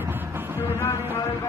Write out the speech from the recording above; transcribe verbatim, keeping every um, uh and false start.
Unánime del.